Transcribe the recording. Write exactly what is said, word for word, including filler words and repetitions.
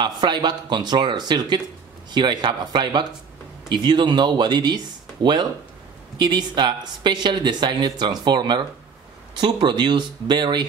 A flyback controller circuit. Here I have a flyback. If you don't know what it is, well, it is a specially designed transformer to produce very